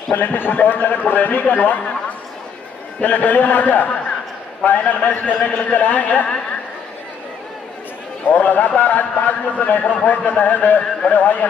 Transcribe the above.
Penalty shoot out लगे ready का चले डेली मार्चा फाइनल मैच खेलने के लिए चले आएंगे। और लगातार आज 5 दिन से माइक्रोफोन के तहत बड़े भाई।